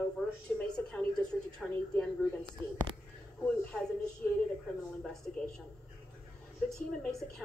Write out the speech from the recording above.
Over to Mesa County District Attorney Dan Rubenstein, who has initiated a criminal investigation. The team in Mesa County.